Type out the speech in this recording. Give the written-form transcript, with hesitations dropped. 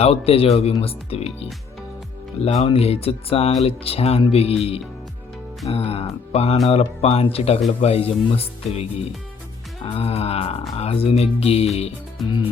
लाव त्याच्यावर बी मस्तपैकी लावून घ्यायचं चांगलं छानपैकी. हां, पानाला पान चिटाकलं पाहिजे मस्तपैकी. हां, अजून एक घे.